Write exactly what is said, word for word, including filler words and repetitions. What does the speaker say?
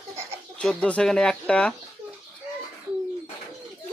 চোদ্দো সেকেন্ডে একটা।